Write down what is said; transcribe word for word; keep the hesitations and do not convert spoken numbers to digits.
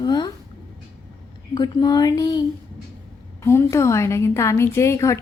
Good morning. ঘুম তো হয় না, কিন্তু আমি যেই ঘর।